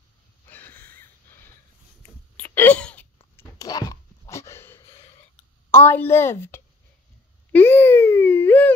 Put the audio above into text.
I lived.